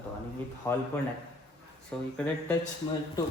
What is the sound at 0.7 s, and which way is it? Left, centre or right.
Speech, centre.